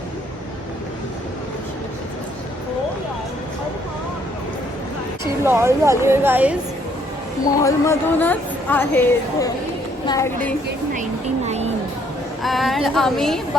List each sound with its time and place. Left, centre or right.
5.2 s a woman's voice: centre
7.6 s a woman's voice: centre
11.4 s music: centre
12.4 s a woman's voice: centre